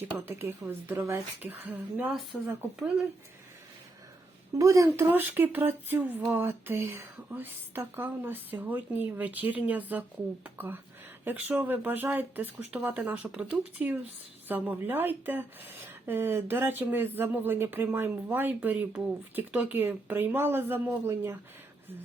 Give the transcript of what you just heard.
Таких здоровецьких м'ясо закупили. Будемо трошки працювати. Ось така у нас сьогодні вечірня закупка. Якщо ви бажаєте скуштувати нашу продукцію, замовляйте. До речі, ми замовлення приймаємо в Вайбері, бо в Тіктокі приймала замовлення.